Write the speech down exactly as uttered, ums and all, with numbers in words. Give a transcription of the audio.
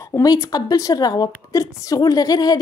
وما يتقبلش الرغوه. درت شغل غير هذه.